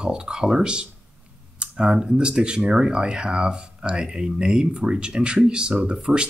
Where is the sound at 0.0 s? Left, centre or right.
Centre.